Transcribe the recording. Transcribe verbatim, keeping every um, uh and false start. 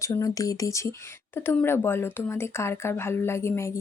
জন্য দিয়ে দিয়েছি। তো তোমরা বলো, তোমাদের কার কার ভালো লাগে ম্যাগি?